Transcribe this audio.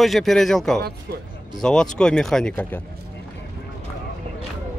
Же переделка? Заводской механика экен.